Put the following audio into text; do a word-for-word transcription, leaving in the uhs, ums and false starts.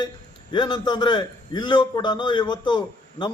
ಏನಂತಂದ್ರೆ ಇಲ್ಲೂ ಕೂಡ ಇವತ್ತು ನಮ್ಮ.